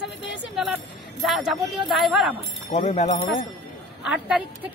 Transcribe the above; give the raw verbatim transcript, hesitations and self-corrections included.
আমি পেয়েছি, মেলার যাবতীয় দায়ভার আমার। কবে মেলা হবে? আট তারিখ থেকে।